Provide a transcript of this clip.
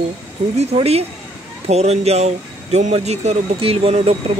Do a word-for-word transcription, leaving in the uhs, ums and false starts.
जरूरी थोड़ी है फौरन जाओ, जो मर्जी करो, वकील बनो, डॉक्टर।